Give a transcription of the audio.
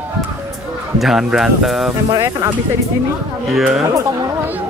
Jangan berantem. Memorinya kan habisnya di sini. Iya.